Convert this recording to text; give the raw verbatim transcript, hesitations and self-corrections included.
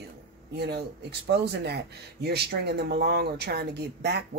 You know, exposing that you're stringing them along or trying to get back.